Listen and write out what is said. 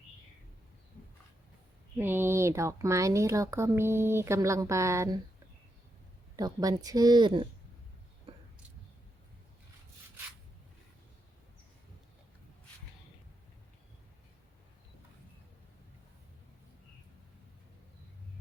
นี่ดอกไม้นี่เราก็มีกำลังบาน ดอกบานชื่น